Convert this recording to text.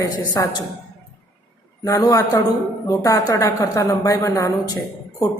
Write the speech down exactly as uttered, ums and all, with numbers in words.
છે, સાચું. નાનું આંતરડું મોટા આંતરડા કરતાં લંબાઈમાં નાનું છે, ખોટું.